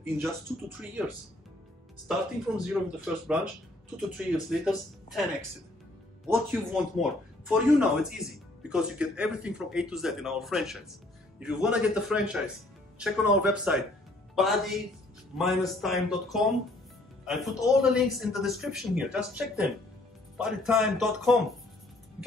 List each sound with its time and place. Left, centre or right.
2.0 s speech: centre
6.2 s speech: centre